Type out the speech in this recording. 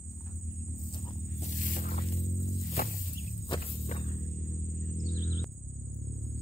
(no speech)